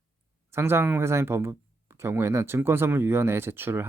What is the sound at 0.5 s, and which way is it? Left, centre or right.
Speech, right.